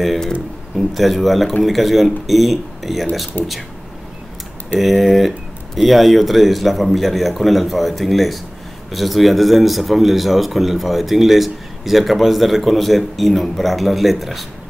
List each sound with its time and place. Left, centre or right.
0.7 s speech: centre
3.4 s speech: left
4.7 s speech: centre